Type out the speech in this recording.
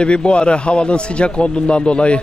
Bu ara havanın sıcak olduğundan dolayı.